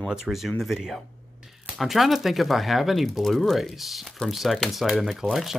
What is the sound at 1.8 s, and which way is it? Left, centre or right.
Speech, centre.